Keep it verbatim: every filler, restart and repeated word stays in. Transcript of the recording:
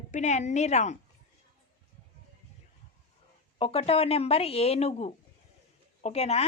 చెప్పిన అన్నీ రాంగ్. ఒకటో నెంబర్ ఏనుగు, ఓకేనా?